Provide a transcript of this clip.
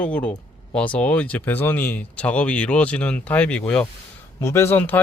쪽으로 와서 이제 배선이 작업이 이루어지는 타입이고요. 무배선.